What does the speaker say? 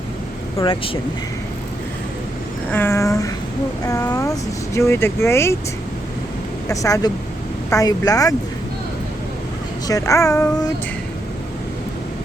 Correction. Who else? Joey the Great. Kasado Tayo Vlog. Shout out.